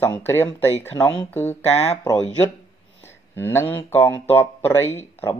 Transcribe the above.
សង្គ្រាមផ្ទៃក្នុងគឺការប្រយុទ្ធនឹងកងទ័ពព្រៃ។